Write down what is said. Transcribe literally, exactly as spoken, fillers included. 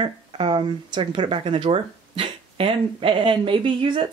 Um, so I can put it back in the drawer and, and maybe use it.